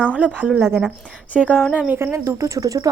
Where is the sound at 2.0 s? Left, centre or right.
Right.